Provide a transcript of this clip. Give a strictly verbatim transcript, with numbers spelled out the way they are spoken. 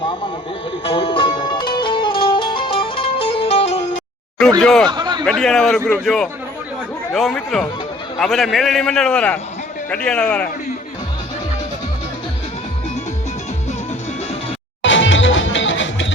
Group જો, કડિયાણા વાળું group જો. જો મિત્રો, આ બધા મેલડી મંડળ વાળા, કડિયાણા વાળા.